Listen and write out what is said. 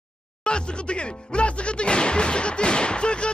Ulan sıkıntı geliyor. Ulan sıkıntı geliyor. Bir sıkıntı. Sıkıntı.